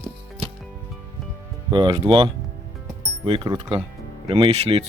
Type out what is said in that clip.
PH2, викрутка, прямий шліц.